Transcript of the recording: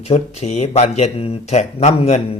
ชุดสีบานเย็นแถบน้ำเงิน